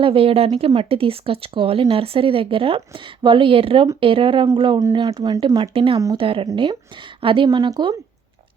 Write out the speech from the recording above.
వేయడానికి మట్టి తీసుకొచ్చుకోవాలి. నర్సరీ దగ్గర వాళ్ళు ఎర్ర ఎర్ర రంగులో ఉన్నటువంటి మట్టిని అమ్ముతారండి. అది మనకు.